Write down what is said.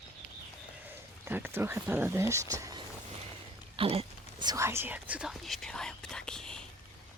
Tak, trochę pada deszcz, ale słuchajcie, jak cudownie śpiewają ptaki.